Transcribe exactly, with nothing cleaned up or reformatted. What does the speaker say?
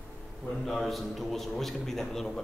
Windows and doors are always gonna be that little bit.